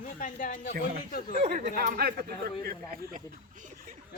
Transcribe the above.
তুমি কান্দা কান্দা কই যাইতেছো?